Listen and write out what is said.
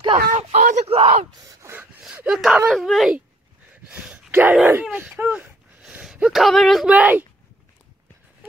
Go on the ground! You're coming with me! Get it! My tooth. You're coming with me!